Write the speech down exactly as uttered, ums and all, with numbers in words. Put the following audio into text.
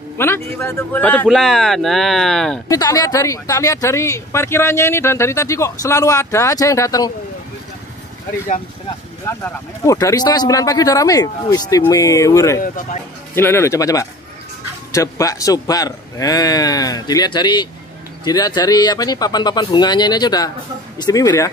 Mana? Di Batu Bulan. Batu Bulan. Nah, ini tak lihat dari tak lihat dari parkirannya ini dan dari tadi kok selalu ada aja yang datang. Dari jam setengah sembilan udah ramai. Oh, dari setengah sembilan pagi udah rame. Wih, istimewa. Ini loh, ini loh, coba coba. The Bakso Bar. Nah, dilihat dari dilihat dari apa ini papan-papan bunganya ini aja udah istimewa ya.